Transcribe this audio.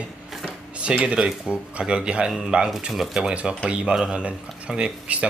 3개 들어있고 가격이 한 19,000 몇백 원에서 거의 2만원 하는 상당히 비싼.